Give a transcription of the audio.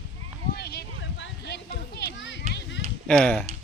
เออ